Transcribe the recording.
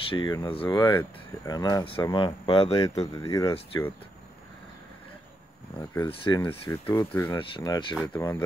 Ее называют, она сама падает тут и растет. Апельсины цветут, начали.